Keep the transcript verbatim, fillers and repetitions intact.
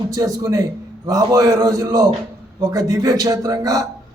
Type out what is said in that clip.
చేసుకుని రాబోయే రోజుల్లో ఒక దివ్యక్షేత్రంగా.